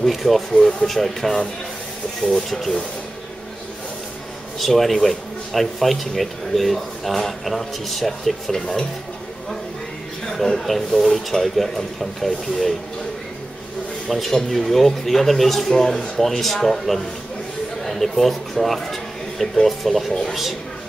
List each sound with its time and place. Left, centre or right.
0.1 s speech: centre
0.6 s speech: left
0.8 s speech: centre
4.6 s speech: centre
8.5 s speech: centre
10.2 s speech: centre
14.0 s speech: centre